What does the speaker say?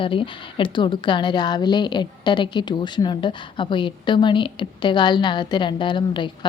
കറി എടുത്തു കൊടുക്കുകയാണ്. രാവിലെ 8:30-ക്ക് ട്യൂഷനുണ്ട്. അപ്പോൾ 8 മണി 8:15-നകത്ത് രണ്ടാളും ബ്രേക്ക്ഫാസ്റ്റ്.